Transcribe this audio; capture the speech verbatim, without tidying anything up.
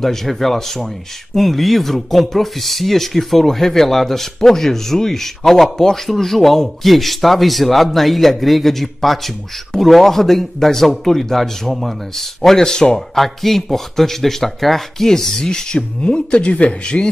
Das Revelações, um livro com profecias que foram reveladas por Jesus ao apóstolo João, que estava exilado na ilha grega de Patmos, por ordem das autoridades romanas. Olha só, aqui é importante destacar que existe muita divergência.